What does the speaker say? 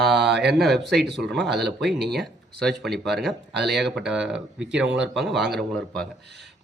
என்ன வெப்சைட் சொல்கிறேனோ அதில் போய் நீங்கள் சர்ச் பண்ணி பாருங்கள். அதில் ஏகப்பட்ட விற்கிறவங்களும் இருப்பாங்க, வாங்குறவங்களும் இருப்பாங்க.